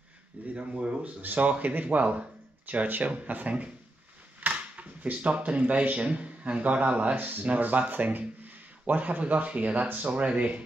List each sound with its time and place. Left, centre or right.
0.6 s speech: right
1.2 s speech: right
7.2 s speech: right
7.4 s speech: right